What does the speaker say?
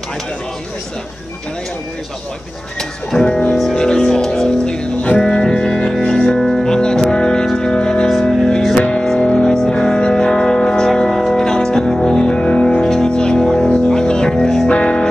I've got to clean this up. Then I got to worry about wiping your ass off and your balls and cleaning them up. I'm not trying to be a dick right now, but you're gonna listen to what I say. Sit in that fucking chair, and I'll tell you when to leave. He's like, I'm going to bed.